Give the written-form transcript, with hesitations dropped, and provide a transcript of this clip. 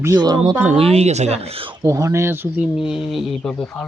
বিয়ে হওয়ার মতন ওই হয়ে গেছে গা। ওখানে যদি মেয়ে এইভাবে।